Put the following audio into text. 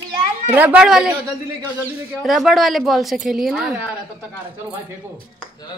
रबड़ वाले, जल्दी लेके आओ, जल्दी लेके आओ। रबड़ वाले बॉल से खेलिए ना। आ रहा है, तब तक आ रहा है। चलो भाई फेंको।